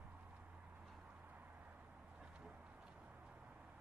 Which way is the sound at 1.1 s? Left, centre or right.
Right.